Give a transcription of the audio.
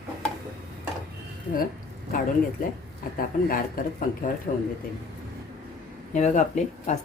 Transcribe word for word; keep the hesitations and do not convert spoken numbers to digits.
बघा, काढून घेतलं आहे. आता आपण गार करत पंख्यावर ठेवून देते. हे बघा, आपले पाच.